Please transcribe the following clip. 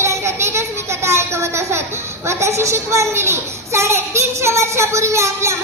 तेजस्वी कथा ऐकवत असत व तशी शिकवण दिली. 350 वर्षापूर्वी आपल्या.